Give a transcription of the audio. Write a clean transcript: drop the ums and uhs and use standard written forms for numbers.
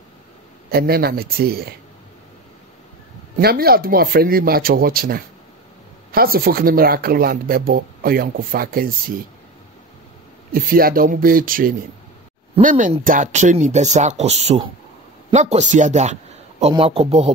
Ɛnɛ na meteeɛ. Nyame adom a, friendly match wɔ hɔ kyena. Hearts of Oak ne Miracle Land bɛbɔ ɔyɔnkofa akansie. Efiada wɔn bɛyɛ training. Memenda training bɛsa akɔ so na Kwasiada wɔn akɔbɔ hɔ.